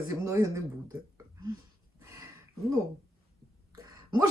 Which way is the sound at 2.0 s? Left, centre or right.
Centre.